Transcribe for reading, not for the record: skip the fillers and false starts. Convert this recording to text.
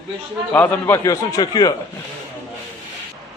Bazen bir bakıyorsun çöküyor.